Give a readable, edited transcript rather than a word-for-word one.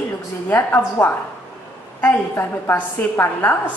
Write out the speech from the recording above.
L'auxiliaire avoir. Elle, verbe passé par là.